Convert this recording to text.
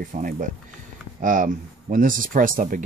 Funny, but when this is pressed up against